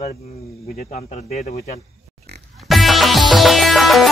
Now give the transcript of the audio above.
बुझे तो हम तोरा दे देबो, चल।